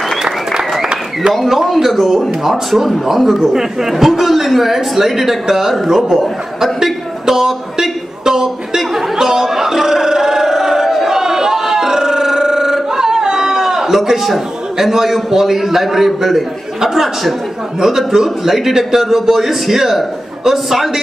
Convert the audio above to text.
Long, long ago, not so long ago, Google invents lie detector robot. A tick tock, tick tock, tick tock. Location, NYU Poly Library Building. Attraction, know the truth, lie detector robot is here. A Sandy.